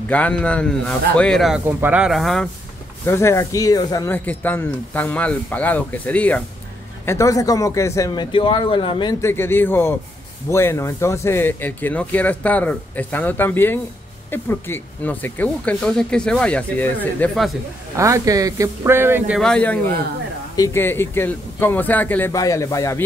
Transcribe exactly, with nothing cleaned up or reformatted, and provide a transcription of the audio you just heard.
Ganan afuera, comparar, ajá. Entonces aquí, o sea, no es que están tan mal pagados que se diga. Entonces como que se metió algo en la mente que dijo, bueno, entonces el que no quiera estar estando tan bien es porque no sé qué busca, entonces que se vaya, así de, de fácil. Ah, que, que prueben, que vayan y, y que, y que como sea que les vaya, les vaya bien.